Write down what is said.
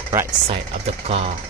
Right side of the car.